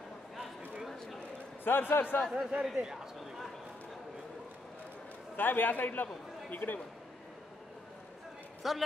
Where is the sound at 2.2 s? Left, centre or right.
Centre.